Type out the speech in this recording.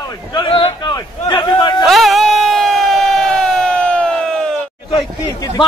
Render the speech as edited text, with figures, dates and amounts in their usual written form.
2451.